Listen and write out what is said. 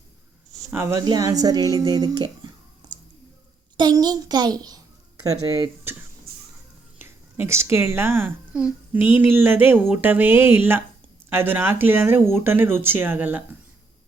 ಆವಾಗಲೇ ಆನ್ಸರ್ ಹೇಳಿದ್ದೆ ಇದಕ್ಕೆ. ತೆಂಗಿನಕಾಯಿ. ಕರೆಕ್ಟ್. ನೆಕ್ಸ್ಟ್ ಕೇಳಲಾ? ನೀನಿಲ್ಲದೆ ಊಟವೇ ಇಲ್ಲ. ಅದನ್ನ ಹಾಕ್ಲಿಲ್ಲ ಅಂದರೆ ಊಟನೇ ರುಚಿ ಆಗಲ್ಲ.